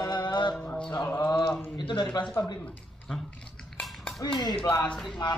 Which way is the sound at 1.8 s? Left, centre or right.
Left.